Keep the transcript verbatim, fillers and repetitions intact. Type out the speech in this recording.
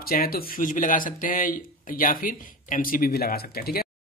चाहें तो फ्यूज भी लगा सकते हैं या फिर M C B भी लगा सकते हैं, ठीक है।